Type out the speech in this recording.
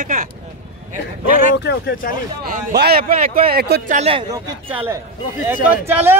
Okay, okay, ચાલી. ભાઈ, આપણે એકો જ ચાલે, રોકી જ ચાલે. એકો જ ચાલે.